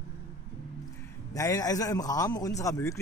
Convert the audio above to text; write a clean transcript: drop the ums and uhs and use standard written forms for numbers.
Nein, also im Rahmen unserer Möglichkeiten.